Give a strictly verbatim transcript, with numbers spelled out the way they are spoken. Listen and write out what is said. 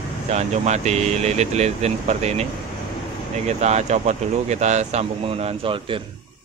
Jangan cuma dililit-lilitin seperti ini. Ini kita copot dulu, kita sambung menggunakan solder.